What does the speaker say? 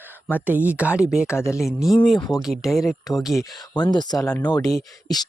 ಮತ್ತು ಈ ಗಾಡಿ ಬೇಕಾದಲ್ಲಿ ನೀವೇ ಹೋಗಿ, ಡೈರೆಕ್ಟ್ ಹೋಗಿ ಒಂದು ಸಲ ನೋಡಿ. ಇಷ್ಟ.